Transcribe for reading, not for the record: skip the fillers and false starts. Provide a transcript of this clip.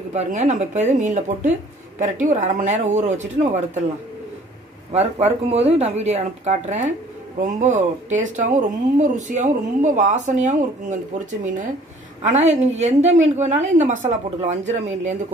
பாருங்கள், நம்ம இப்போ இது மீனில் போட்டு பிரட்டி ஒரு அரை மணி நேரம் ஊற வச்சுட்டு நம்ம வறுத்துடலாம். வறுக்கும்போது நான் வீடியோ அனுப்பி காட்டுறேன். ரொம்ப டேஸ்ட்டாகவும் ரொம்ப ருசியாகவும் ரொம்ப வாசனையாகவும் இருக்குங்க இந்த பொரிச்ச மீன். ஆனால் நீங்கள் எந்த மீனுக்கு வேணாலும் இந்த மசாலா போட்டுக்கலாம். வஞ்சிர மீன்லேருந்து.